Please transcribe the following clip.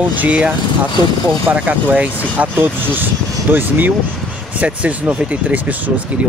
Bom dia a todo o povo paracatuense, a todos os 2.793 pessoas que iriam